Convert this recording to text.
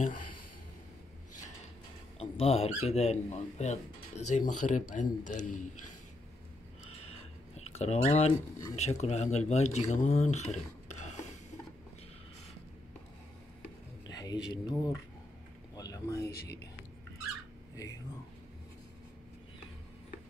الظاهر كده انه البيض زي ما خرب عند الكروان، شكله حق الباجي كمان خرب. حيجي النور ولا ما يجي؟ أيوه.